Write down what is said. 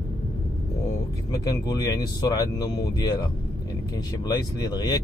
وكيف ما كنقولوا يعني السرعة النمو ديالها، يعني كاين شي بلايص اللي دغيا.